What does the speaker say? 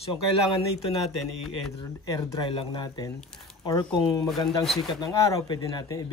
So, kailangan na ito natin, i-air dry lang natin. Or kung magandang sikat ng araw, pwede natin.